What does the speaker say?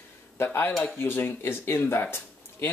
That I like using is in that.